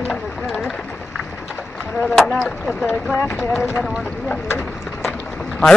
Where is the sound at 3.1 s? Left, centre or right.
Left.